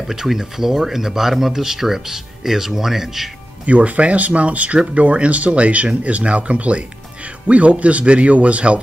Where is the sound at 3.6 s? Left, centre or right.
Right.